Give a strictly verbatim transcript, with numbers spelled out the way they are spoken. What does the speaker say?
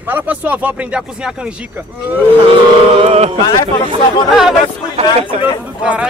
Fala pra sua avó aprender a cozinhar canjica. Caralho, falou que sua avó não ah, mas do caralho.